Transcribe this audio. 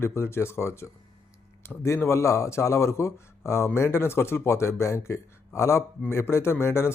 Deposit చేసుకోవచ్చు. దీనివల్ల చాలా వరకు మెయింటెనెన్స్ ఖర్చులు పోతాయి బ్యాంక్కి. అలా ఎప్పుడైతే మెయింటెనెన్స్